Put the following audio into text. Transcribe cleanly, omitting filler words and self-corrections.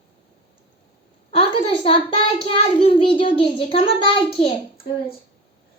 Arkadaşlar, belki her gün video gelecek ama belki. Evet.